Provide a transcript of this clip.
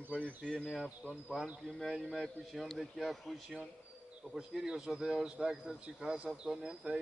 Συγχωρηθήναι αυτών παν πλημέλημα εκουσιών δε και ακούσιον, όπως Κύριος ο Θεός τάξ τας ψυχάς αυτών εν θα.